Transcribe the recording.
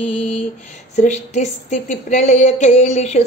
సృష్టిస్థితి ప్రళయకేళిషు.